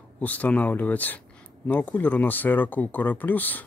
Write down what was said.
Устанавливать. Ну а кулер у нас Aerocool Core Plus.